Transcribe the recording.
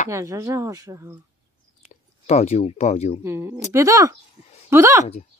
眼神真好使哈。抱住，抱住。嗯，别动，不动。抱住。